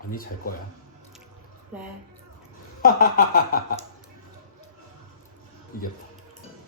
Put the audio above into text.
아니, 잘 거야. 왜? 이겼다.